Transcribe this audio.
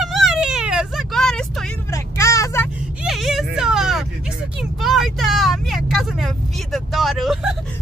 Amores, agora estou indo pra casa e é isso! Isso que importa! Minha casa, minha vida, adoro!